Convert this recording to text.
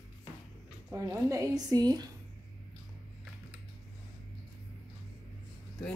Turn on the AC.